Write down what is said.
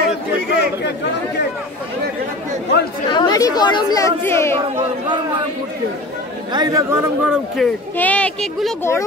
আমারই গরম লাগছে। এই গরম গরম কেক। হ্যাঁ, কেকগুলো গরম।